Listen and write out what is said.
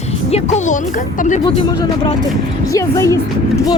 Є колонка, там де води можна набрати, є заїзд в двор.